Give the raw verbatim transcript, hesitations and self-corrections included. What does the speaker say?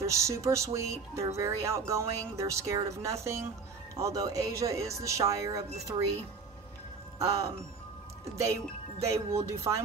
They're super sweet. They're very outgoing. They're scared of nothing. Although Asia is the shyer of the three. Um, they, they will do fine.